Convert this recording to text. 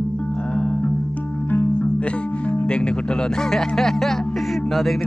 देख्ने खुट्टा नदेख्ने।